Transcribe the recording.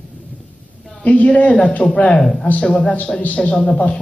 Is your hair natural brown? I said, well, that's what it says on the bottle.